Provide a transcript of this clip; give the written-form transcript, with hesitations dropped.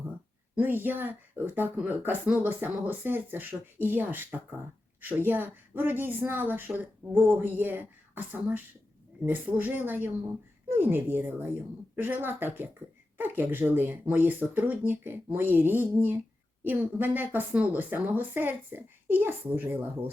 Ну і я так коснулося мого серця, що і я ж така, що я вроді й знала, що Бог є, а сама ж не служила йому, ну і не вірила йому. Жила так, як жили мої сотрудники, мої рідні. І мене коснулося мого серця, і я служила Господу.